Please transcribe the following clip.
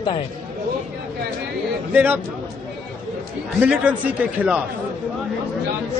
है। लेकिन मिलिटेंसी के खिलाफ।